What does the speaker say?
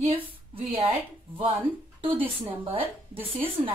If we add 1 to this number, this is